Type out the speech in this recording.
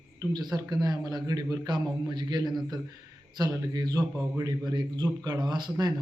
तुमच्यासारखं नाही आम्हाला गडीभर कामावर म्हणजे गेल्यानंतर चला लगे झोपावं, गडीभर एक झोप काढावं असं नाही ना.